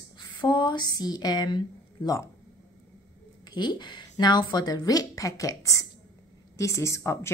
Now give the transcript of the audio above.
4 cm long. Okay, now for the red packet, this is object.